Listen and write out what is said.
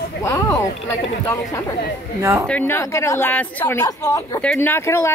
Wow, like a McDonald's hamburger. No. They're not gonna last 20. They're not gonna last.